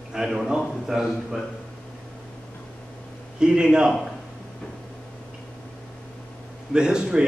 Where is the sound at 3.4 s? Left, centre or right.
Centre.